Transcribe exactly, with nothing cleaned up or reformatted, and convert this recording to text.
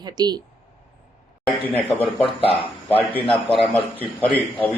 હતી. પાર્ટીને ખબર પડતા પાર્ટીના પરામર્શથી ફરી.